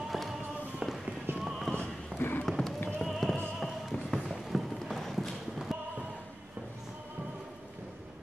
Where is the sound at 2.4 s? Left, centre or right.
Centre.